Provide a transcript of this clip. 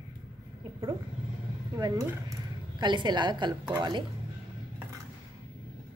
ఇప్పుడు ఇవన్నీ కలిసేలాగా కలుపుకోవాలి.